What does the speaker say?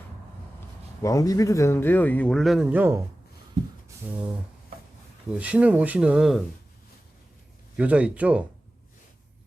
왕비비도 되는데요. 이 원래는요, 그 신을 모시는 여자 있죠?